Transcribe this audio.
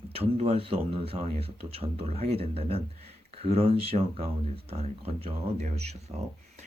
전도할 수 없는 상황에서 또 전도를 하게 된다면 그런 시험 가운데서도 하나님 건져 내어 주셔서.